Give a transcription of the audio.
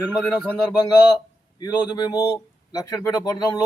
జన్మదినం సందర్భంగా ఈరోజు మేము లక్సెట్టిపేట పట్టణంలో.